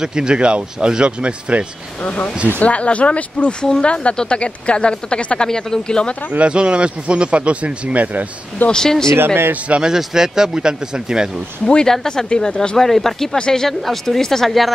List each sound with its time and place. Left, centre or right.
0.0 s speech: centre
2.6 s speech: left
6.4 s speech: right
8.6 s speech: centre
9.2 s speech: right
9.9 s speech: centre
11.6 s speech: centre
12.7 s speech: centre